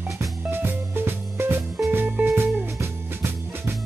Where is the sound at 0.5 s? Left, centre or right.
Right.